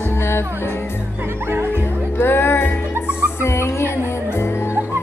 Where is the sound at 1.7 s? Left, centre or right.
Left.